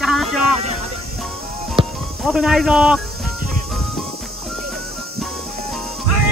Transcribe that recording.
オフないぞ。